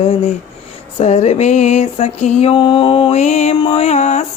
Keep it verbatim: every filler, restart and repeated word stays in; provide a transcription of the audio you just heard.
સર્વે સખીઓ એમ.